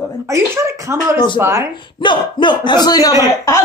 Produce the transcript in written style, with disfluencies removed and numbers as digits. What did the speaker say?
Women. Are you trying to come out as bi? No, absolutely not bi.